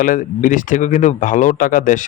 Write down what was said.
তাহলে বিদেশ থেকেও কিন্তু ভালো টাকা দেশে।